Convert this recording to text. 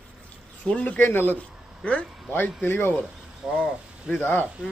சொல்லுக்கே நல்லது. வாய் தெளிவாக வரும். புரியுதா?